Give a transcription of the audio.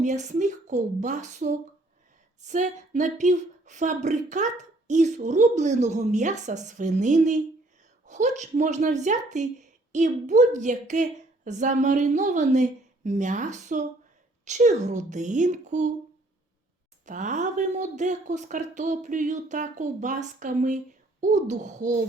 М'ясних ковбасок. Це напівфабрикат із рубленого м'яса свинини. Хоч можна взяти і будь-яке замариноване м'ясо чи грудинку. Ставимо деко з картоплею та ковбасками у духовку.